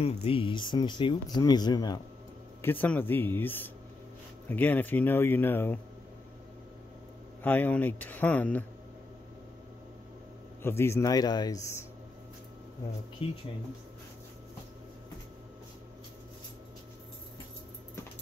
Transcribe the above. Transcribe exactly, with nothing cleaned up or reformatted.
Of these, let me see, oops, let me zoom out. Get some of these. Again, if you know, you know. I own a ton of these Nite Ize uh, keychains.